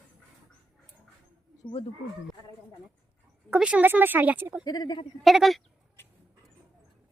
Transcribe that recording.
শুভ দুপুর। খুবই সুন্দর সুন্দর শাড়ি আছে দেখুন। এই দেখুন।